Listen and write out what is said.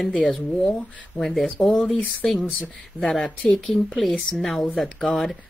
There's war, when there's all these things that are taking place now that God